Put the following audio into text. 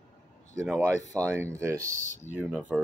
You know, I find this universe.